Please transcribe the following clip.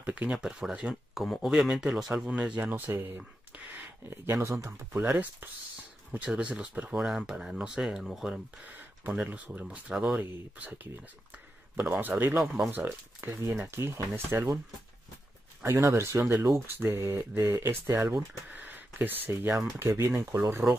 Pequeña perforación. Como obviamente los álbumes ya no son tan populares, pues muchas veces los perforan para, no sé, a lo mejor ponerlos sobre mostrador y pues aquí viene así. Bueno, vamos a abrirlo, vamos a ver qué viene aquí en este álbum. Hay una versión deluxe de este álbum que se llama, que viene en color rojo.